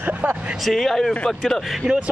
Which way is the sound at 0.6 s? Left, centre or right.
Centre.